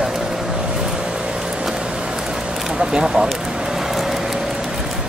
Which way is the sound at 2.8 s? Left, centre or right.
Right.